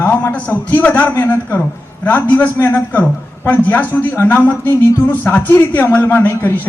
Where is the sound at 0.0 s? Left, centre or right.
Left.